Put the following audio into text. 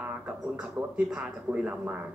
กับคนขับรถที่พาจากบุรีรัมย์มา